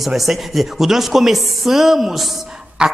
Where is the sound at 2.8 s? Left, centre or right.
Centre.